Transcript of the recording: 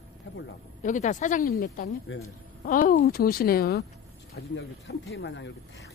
해보려고. 여기 다 사장님네 땅이요? 예. 아우, 좋으시네요. 아주 그냥 참태희 마냥 이렇게 딱.